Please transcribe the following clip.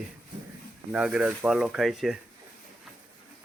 નાગરાજ પાલો ખાય છે.